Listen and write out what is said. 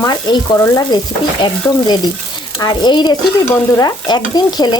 আমার এই করলার রেসিপি একদম রেডি। আর এই রেসিপি বন্ধুরা একদিন খেলে।